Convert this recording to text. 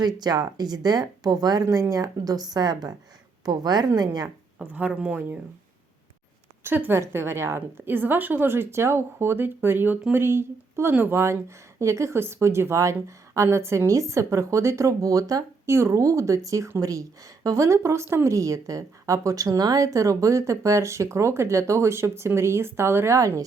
Життя йде повернення до себе, повернення в гармонію. Четвертий варіант. Із вашого життя уходить період мрій, планувань, якихось сподівань, а на це місце приходить робота і рух до цих мрій. Ви не просто мрієте, а починаєте робити перші кроки для того, щоб ці мрії стали реальністю.